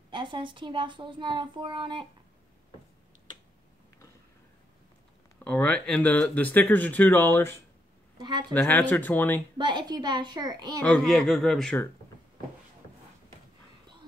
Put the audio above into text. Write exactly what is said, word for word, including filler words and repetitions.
It says Team Bass Rules nine oh four on it. All right, and the, the stickers are two dollars. The hats are The hats are twenty. But if you buy a shirt and a hat. Oh, yeah, go grab a shirt.